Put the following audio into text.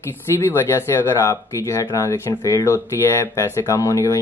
किसी भी वजह से अगर आपकी जो है ट्रांजैक्शन फेल्ड होती है, पैसे कम होने की वजह।